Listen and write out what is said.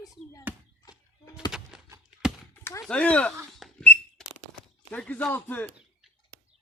Sayı. 8-6.